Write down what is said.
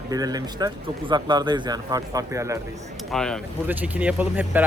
Belirlemişler. Çok uzaklardayız yani, farklı farklı yerlerdeyiz. Aynen. Burada check-in'i yapalım hep beraber.